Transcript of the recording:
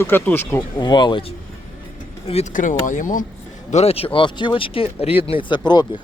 Катушку валить. Відкриваємо. До речі, у автівочки рідний це пробіг.